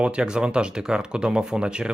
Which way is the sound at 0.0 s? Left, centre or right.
Centre.